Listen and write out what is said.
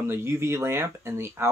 From the UV lamp and the